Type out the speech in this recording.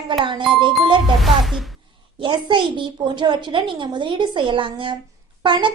Regular deposit, SIP போன்றவற்றில் நீங்கள் முதலீடு செய்யலாங்க. பண.